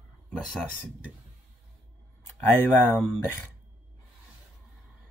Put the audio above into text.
Basaasidde. Ayi bambe.